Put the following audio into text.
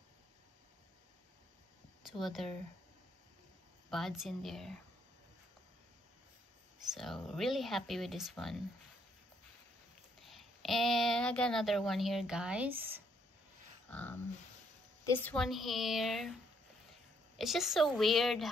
Two other buds in there. So really happy with this one. And I got another one here, guys. This one here, it's just so weird.